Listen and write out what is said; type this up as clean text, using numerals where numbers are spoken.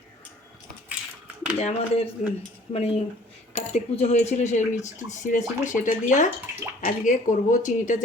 যে আমাদের মানে কার্তিক পুজো হয়েছিল, সেই মিষ্টি চিড়ে ছিল, সেটা দিয়ে আজকে করব। চিনিটা।